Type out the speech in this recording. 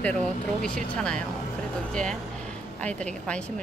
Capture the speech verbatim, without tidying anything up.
대로 들어오기 싫잖아요. 그래도 이제 아이들에게 관심을.